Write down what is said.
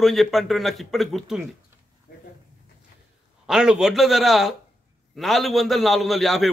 అని చెప్పి అంటున్నా, నాకు ఇప్పటికి గుర్తుంది. ఆనాడు వడ్ల ధర 400, 450.